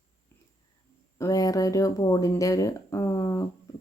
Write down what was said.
വേറൊരു ബോർഡിന്റെ ഒരു.